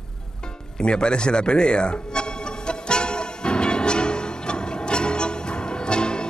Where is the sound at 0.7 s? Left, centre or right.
Left.